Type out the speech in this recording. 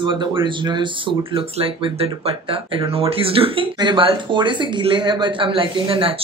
What the original suit looks like with the dupatta. I don't know what he's doing. मेरे बाल थोड़े से गीले हैं, but I'm liking the natural.